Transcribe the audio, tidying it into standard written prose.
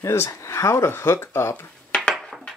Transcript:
Is how to hook up